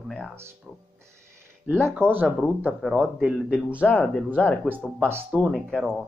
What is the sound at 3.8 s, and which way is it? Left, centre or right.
Speech, left.